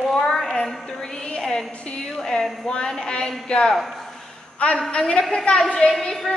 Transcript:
4 and 3 and 2 and 1 and go. I'm going to pick on Jamie for a